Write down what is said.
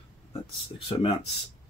So it mounts.